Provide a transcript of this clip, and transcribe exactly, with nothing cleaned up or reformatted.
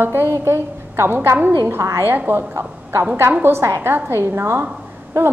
Cái cái cổng cắm điện thoại á, của cổng cắm của sạc á, thì nó rất là.